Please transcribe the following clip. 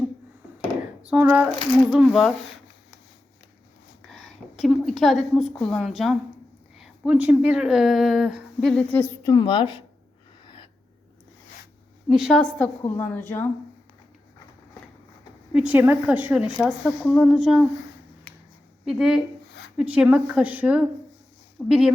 Sonra muzum var. 2 adet muz kullanacağım. Bunun için 1 litre sütüm var. Nişasta kullanacağım. 3 yemek kaşığı nişasta kullanacağım. Bir de 3 yemek kaşığı, 1 yemek